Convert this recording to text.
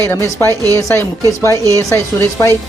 Rameshbhai, ASI Mukeshbhai, ASI Sureshbhai.